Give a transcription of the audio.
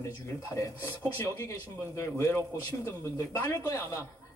주길 바래요. 혹시 여기 계신 분들 외롭고 힘든 분들 많을 거예요 아마.